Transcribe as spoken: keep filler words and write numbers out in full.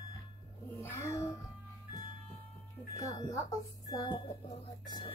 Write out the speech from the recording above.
Now we've got a lot of flour like so.